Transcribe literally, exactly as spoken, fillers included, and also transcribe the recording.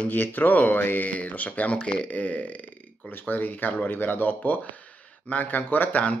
Indietro e lo sappiamo che eh, con le squadre di Carlo arriverà dopo, manca ancora tanto.